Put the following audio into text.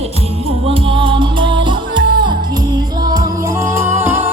ถิ่นบัวงามเลอล้ำเลิศถิ่นกลองยาว